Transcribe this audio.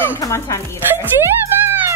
Didn't come on time either. Pajamas!